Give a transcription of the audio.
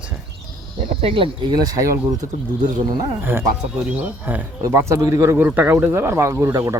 এটা তো এগুলা সাইওয়াল গরুতে তো দুধের জন্য না, বাচ্চা তৈরি হবে। ওই বাচ্চা বিক্রি করে গরুর টাকা উঠে যাবে আর গরুটা গোটা।